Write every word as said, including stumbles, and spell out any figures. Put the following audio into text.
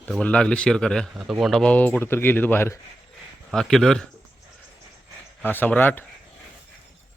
तर मला लागली शेअर करूया. आता गोंडाभाऊ कुठेतरी गेले बाहेर. हा किलर, हा सम्राट.